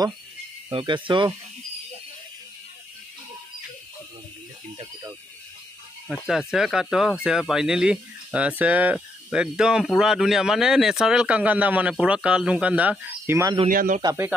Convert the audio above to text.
Okay, so. Acha, sé kato, sé finally, sé ekdom pura dhuniya, mane natural kangkandak, mane pura kal dungkandak, iman dhuniya nolu kapé.